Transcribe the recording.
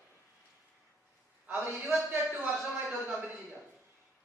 അവർ 28 വർഷമായിട്ട് ഒരു കമ്പനി ചെയ്യാം.